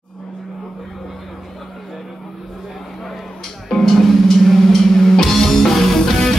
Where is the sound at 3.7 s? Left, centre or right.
Centre.